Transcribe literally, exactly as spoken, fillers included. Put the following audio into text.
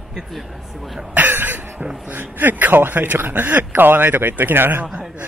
血力がすごいわ。本当に。買わないとか、買わないとか言っときながら。